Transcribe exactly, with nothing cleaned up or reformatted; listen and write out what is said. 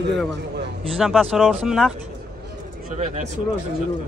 Beraman. Yuzdan past so'raversinmi naqd? So'rasin, beraman.